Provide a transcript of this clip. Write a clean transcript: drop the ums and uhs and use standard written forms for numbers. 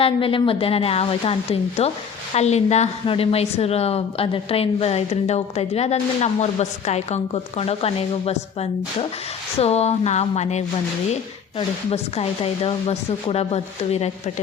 ಅದಾದಮೇಲೆ ಮಧ್ಯಾಹ್ನನೇ ಆಗೋಯ್ತು ಅಂತೂ ಇಂತೂ. ಅಲ್ಲಿಂದ ನೋಡಿ ಮೈಸೂರು ಅದು ಟ್ರೈನ್ ಇದರಿಂದ ಹೋಗ್ತಾಯಿದ್ವಿ. ಅದಾದಮೇಲೆ ನಮ್ಮವ್ರು ಬಸ್ ಕಾಯ್ಕೊಂಡು ಕೂತ್ಕೊಂಡು ಕೊನೆಗೂ ಬಸ್ ಬಂತು. ಸೊ ನಾವು ಮನೆಗೆ ಬಂದ್ವಿ. ನೋಡಿ ಬಸ್ ಕಾಯ್ತಾಯಿದ್ದೋ, ಬಸ್ಸು ಕೂಡ ಬಂತು ವಿರಾಜಪೇಟೆ.